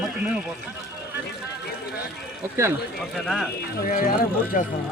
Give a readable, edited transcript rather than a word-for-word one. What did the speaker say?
Okay అన్న. ఓకేనా?